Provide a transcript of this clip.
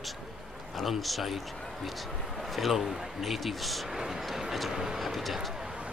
Alongside with fellow natives in their natural habitat.